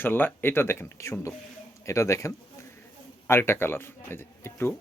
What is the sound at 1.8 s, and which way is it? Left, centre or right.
Speech, left.